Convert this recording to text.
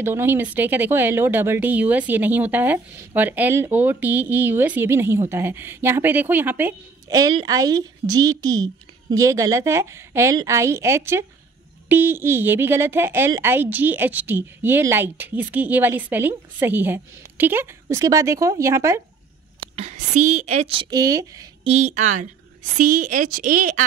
दोनों ही मिस्टेक है। देखो LOTTUS ये नहीं होता है और LOTEUS ये भी नहीं होता है। यहाँ पे देखो, यहाँ पे LIGT ये गलत है, LIHTE ये भी गलत है, LIGHT ये लाइट, इसकी ये वाली स्पेलिंग सही है, ठीक है। उसके बाद देखो यहाँ पर CHAER, CHAIR।